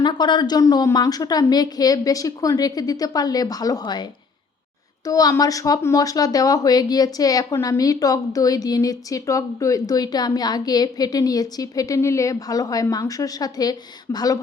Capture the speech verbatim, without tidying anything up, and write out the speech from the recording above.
রান্না করার জন্য মাংসটা মেখে বেশিক্ষণ রেখে দিতে পারলে ভালো হয়। তো আমার সব মশলা দেওয়া হয়ে গিয়েছে, এখন আমি টক দই দিয়ে নিচ্ছি। টক দই দইটা আমি আগে ফেটে নিয়েছি, ফেটে নিলে ভালো হয়, মাংসের সাথে ভালো।